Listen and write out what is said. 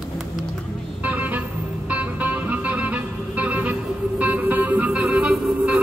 (no speech)